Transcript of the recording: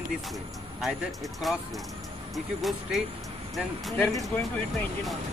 This way, either a cross way. If you go straight, then it is going to hit the engine.